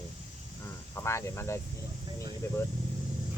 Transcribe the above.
เข้ามาเดี๋ยวมันได้หนีไปเบิด